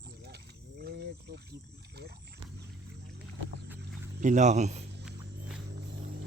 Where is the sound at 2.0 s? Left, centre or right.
Right.